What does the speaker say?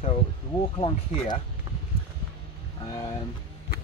So if you walk along here,